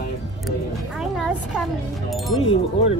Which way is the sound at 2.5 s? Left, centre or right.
Centre.